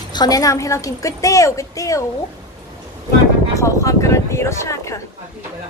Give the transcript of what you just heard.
เขาแนะนำให้เรากินก๋วยเตี๋ยวก๋วยเตี๋ยว ขอความการันตีรสชาติค่ะ